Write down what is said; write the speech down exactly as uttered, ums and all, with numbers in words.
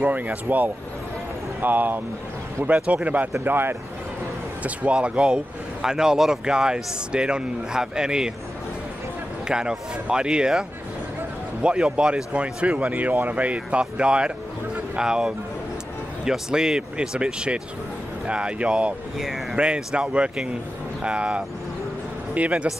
Growing as well. Um, we were talking about the diet just a while ago. I know a lot of guys, they don't have any kind of idea what your body is going through when you're on a very tough diet. Um, your sleep is a bit shit. Uh, your Yeah. brain's not working. Uh, even just.